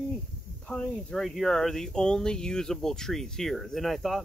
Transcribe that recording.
Pines right here are the only usable trees here. Then I thought